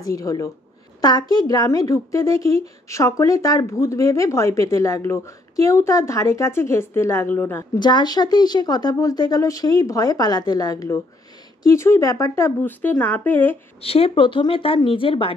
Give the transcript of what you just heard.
হাজির হলো। তাকে গ্রামে ঢুকতে দেখেই সকলে তার ভূত ভেবে ভয় পেতে লাগলো। কেউ তার ধারে কাছে ঘেঁষতে লাগলো না। যার সাথেই সে কথা বলতে গেল সেই ভয়ে পালাতে লাগলো। কিছুই ব্যাপারটা বুঝতে না পেরে সে প্রথমে তার নিজের বাড়ি।